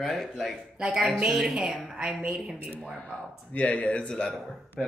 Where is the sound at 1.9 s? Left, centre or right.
Centre.